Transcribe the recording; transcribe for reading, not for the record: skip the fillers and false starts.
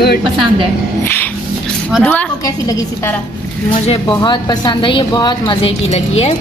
पसंद है। और आपको कैसी लगी सितारा? मुझे बहुत पसंद है, ये बहुत मज़े की लगी है।